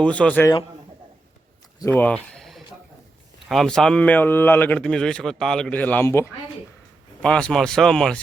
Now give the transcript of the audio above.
ઊંચો છે એમ. જુઓ, આમ સામે ઓલા લગન તમે જોઈ શકો, તા લગન છે લાંબો, 5 માળ 6 માળ છે.